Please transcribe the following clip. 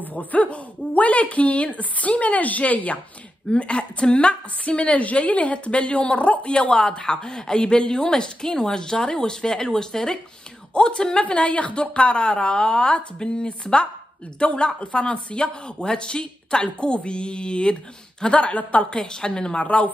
Couvre-feu. ولكن السيمانة الجاية تما السيمانة الجاية اللي هتبان لهم الرؤية واضحة، يبان لهم اش كاين واش جاري واش فاعل واش تارك، وتما فين هياخذوا القرارات بالنسبة للدولة الفرنسية. وهذا الشيء تاع الكوفيد، هضر على التلقيح شحال من مرة.